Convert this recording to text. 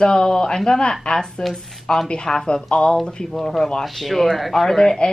So I'm gonna ask this on behalf of all the people who are watching. Sure. Are there